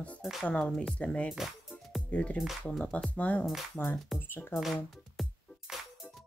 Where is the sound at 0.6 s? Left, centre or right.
Left.